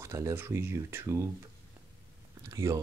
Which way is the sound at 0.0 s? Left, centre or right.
Centre.